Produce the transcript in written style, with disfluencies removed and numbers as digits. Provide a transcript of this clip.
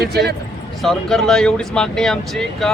सरकारला एवढीच मागणी आहे आमची का.